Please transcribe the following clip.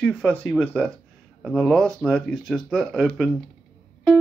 Too fussy with that. And the last note is just the open.